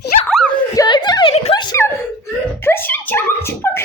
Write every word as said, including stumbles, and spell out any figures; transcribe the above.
Ya ah, gördü beni, koşun. Koşun çabuk çabuk.